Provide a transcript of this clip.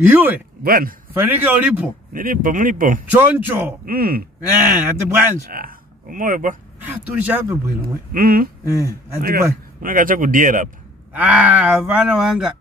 Iwe. Bwana. Fanike ulipo. Nilipo, mulipo. Choncho. Ati bwanji? Ah, umoyo bwa. Ah, tuli chabe bwino mwe. Ati bwanji? Mwaka chakudiera apa. Ah, vana wanga.